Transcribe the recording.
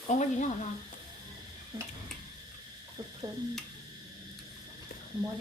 Con có gì nhau no?